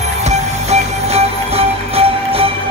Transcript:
(no speech)